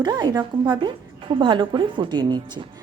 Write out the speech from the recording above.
এরকমভাবে খুব ভালো করে ফুটিয়ে নিচ্ছি।